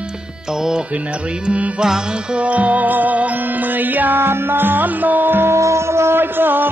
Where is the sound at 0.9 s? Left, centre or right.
Right.